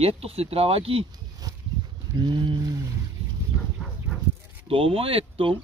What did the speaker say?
Y esto se traba aquí. Tomo esto.